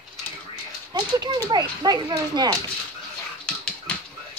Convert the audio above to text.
Hey, quit trying to bite your brother's neck.